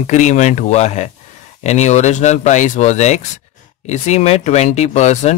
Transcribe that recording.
increment हुआ है, यानी original price was x, इसी में 20%